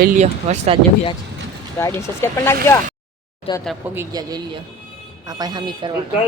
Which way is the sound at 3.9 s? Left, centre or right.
Centre.